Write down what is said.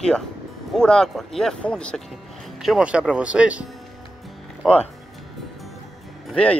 Aqui, ó. Buraco, ó. E é fundo isso aqui. Deixa eu mostrar pra vocês. Ó. Vê aí.